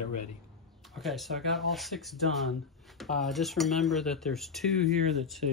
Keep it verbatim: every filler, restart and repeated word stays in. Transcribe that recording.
Ready. Okay, so I got all six done. Uh, just remember that there's two here that say